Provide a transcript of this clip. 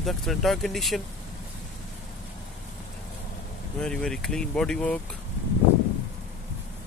Excellent tire condition. Very, very clean bodywork.